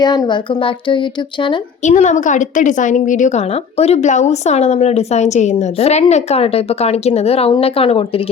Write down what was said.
And welcome back to YouTube channel. ഇന്ന് നമുക്ക് അടുത്ത ഡിസൈനിങ് വീഡിയോ കാണാം. ഒരു ബ്ലൗസ് ആണ് നമ്മൾ ഡിസൈൻ ചെയ്യുന്നത്. ഫ്രണ്ട് നെക്കാണ് കേട്ടോ ഇപ്പോൾ കാണിക്കുന്നത്. റൗണ്ട് നെക്കാണ് കൊടുത്തിരിക്കുന്നത്.